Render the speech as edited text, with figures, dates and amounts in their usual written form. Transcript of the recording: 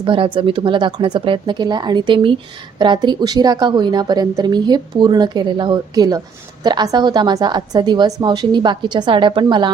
भराचं मी तुम्हाला दाखवण्याचा प्रयत्न केला आहे आणि ते मी रात्री उशिरा का होईनापर्यंत मी हे पूर्ण केलं. तर असा होता माझा आजचा दिवस. मावशींनी बाकीच्या साड्या पण मला.